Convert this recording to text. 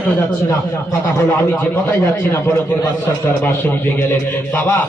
যাচ্ছি না, কথা হলো আমি যে কথায় যাচ্ছি না, বলখের বাদশার দরবার শরীফে গেলেন বাবা।